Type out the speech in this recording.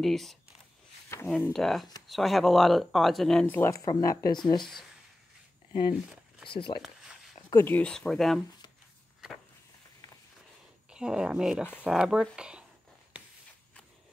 And so I have a lot of odds and ends left from that business. And this is like good use for them. Okay, I made a fabric.